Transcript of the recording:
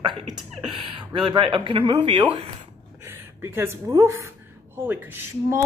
Bright. Really bright. I'm gonna move you because woof, holy schmoly.